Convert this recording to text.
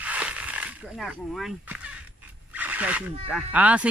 Ko na kuwan. 60. Ah,